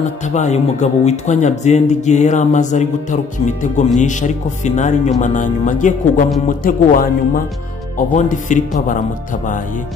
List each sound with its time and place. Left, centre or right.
0.3 s speech: left